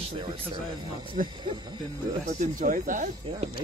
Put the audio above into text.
Because I have not been But enjoy that? Yeah.